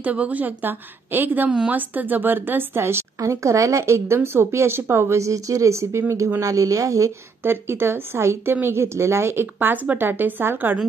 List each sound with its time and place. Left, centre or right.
0.0 s a woman's voice: right
5.1 s speech: right
7.4 s speech: right